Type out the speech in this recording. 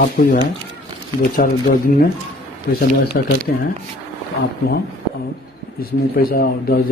आपको जो है 2-4-10 दिन में पैसा व्यवस्था करते हैं, तो आपको हम और इसमें पैसा और 10।